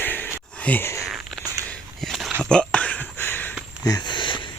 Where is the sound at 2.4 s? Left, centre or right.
Centre.